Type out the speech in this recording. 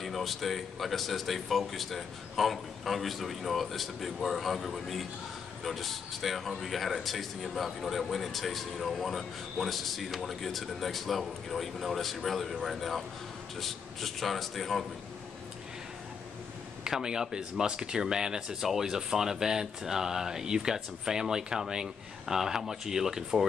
You know, stay, like I said, stay focused and hungry. Hungry is the, you know, it's the big word, hungry with me. You know, just staying hungry. You have that taste in your mouth, you know, that winning taste, and, you know, wanna succeed and wanna get to the next level, you know, even though that's irrelevant right now. Just trying to stay hungry. Coming up is Musketeer Madness. It's always a fun event. You've got some family coming. How much are you looking forward